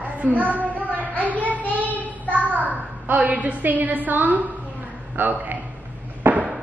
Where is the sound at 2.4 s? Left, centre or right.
Right.